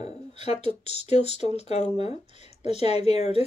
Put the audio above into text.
Gaat tot stilstand komen. Dat jij weer rust.